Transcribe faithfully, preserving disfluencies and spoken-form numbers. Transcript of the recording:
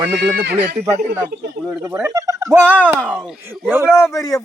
மண்ணுக்குள்ள இருந்து புழு எட்டி பார்த்து நான் புழு எடுக்க போறேன். வாவ், எவ்வளவு பெரிய.